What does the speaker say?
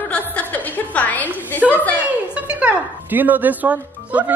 Stuff that we could find. This Sophie! Sophie 거야. Do you know this one? Sophie?